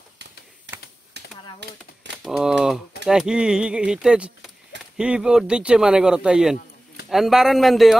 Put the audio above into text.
Oh, te hitte, hi uddicche mane gorotte iyen? Environment Day.